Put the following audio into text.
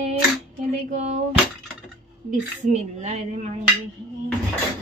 ये देखो, बिस्मिल्लाहिर्रहमानिर्रहीम।